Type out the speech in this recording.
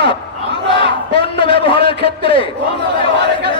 পণ্য ব্যবহারের ক্ষেত্রে।